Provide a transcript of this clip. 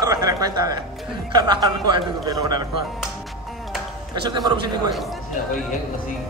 ꯍꯥꯏꯔꯛꯄ ꯍꯥꯏꯇꯥꯔꯦ꯫ ꯀꯅꯥꯅꯣ ꯍꯥꯏꯗꯨꯒ ꯕꯦꯂꯣꯟ ꯍꯥꯏꯔꯛꯄ꯫ ꯀꯩꯁꯨ ꯅꯠꯇꯦ ꯃꯔꯨꯞ, ꯁꯤꯗꯤ ꯑꯩꯈꯣꯏ꯫ ꯁꯤꯅ ꯑꯩꯈꯣꯏ ꯍꯦꯛ ꯉꯁꯤ꯫